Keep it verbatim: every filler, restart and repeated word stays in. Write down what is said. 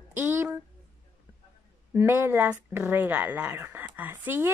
Y me las regalaron. Así.